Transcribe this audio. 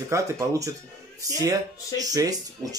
Сертификаты получат все 6 участников.